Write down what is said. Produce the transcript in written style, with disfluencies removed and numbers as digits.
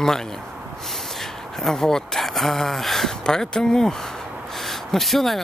Внимание. Вот. Поэтому, ну все, наверное.